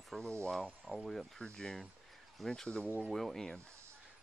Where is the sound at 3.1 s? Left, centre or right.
Centre.